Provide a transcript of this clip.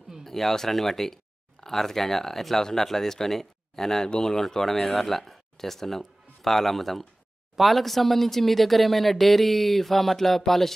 ఈ అవసరాన్ని బట్టి ఆర్థికంగా ఎట్లా అవసరం ఉంటే అట్లా తీసుకొని ఏమైనా భూములు కొనుక్కోవడం ఏదో అట్లా చేస్తున్నాం. పాలు అమ్ముతాం. పాలకు సంబంధించి మీ దగ్గర ఏమైనా డైరీ ఫామ్ అట్లా పాల?